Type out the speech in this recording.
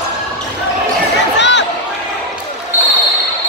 Hands up!